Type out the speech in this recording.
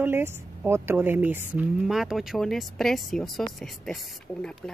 Otro de mis matochones preciosos. Esta es una planta.